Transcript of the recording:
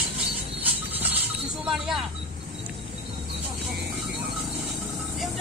Susumania.